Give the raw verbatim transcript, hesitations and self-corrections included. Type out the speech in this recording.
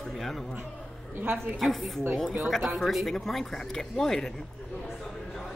For me, I don't know why. You have to You at least, like, fool! You forgot the build down to me. first thing of Minecraft. Get wood.